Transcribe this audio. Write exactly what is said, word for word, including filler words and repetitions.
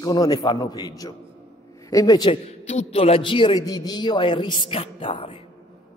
Ne fanno peggio. E invece tutto l'agire di Dio è riscattare.